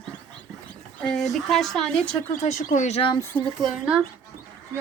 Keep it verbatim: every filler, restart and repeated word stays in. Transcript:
Ee, birkaç tane çakıl taşı koyacağım suluklarına.